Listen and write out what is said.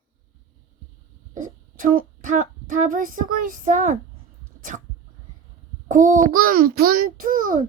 답을 쓰고 있어. 고군분투.